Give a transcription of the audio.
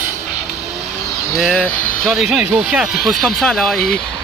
Genre les gens ils jouent aux cartes, ils posent comme ça là, et.